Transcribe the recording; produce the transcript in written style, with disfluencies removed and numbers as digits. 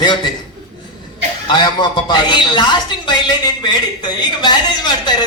ದೇವತೆ ಆಯಮ್ಮ ಪಾಪ. ಈ ಲಾಸ್ಟ್ ಬೈಲೆ ನೀನ್ ಬೇಡಿತ್ತು, ಈಗ ಮ್ಯಾನೇಜ್ ಮಾಡ್ತಾ ಇರೋದು.